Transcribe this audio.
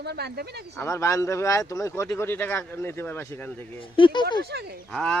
তোমার বান্ধবী নাকি? আমার বান্ধবী হয়, তুমি কোটি কোটি টাকা নিতে পারবা সেখান থেকে। এই মটর শাকে? হ্যাঁ।